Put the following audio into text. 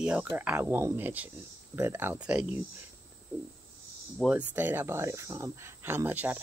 Mediocre, I won't mention, but I'll tell you what state I bought it from, how much I